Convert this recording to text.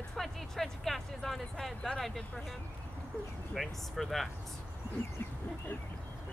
20 trench gashes on his head, that I did for him. Thanks for that.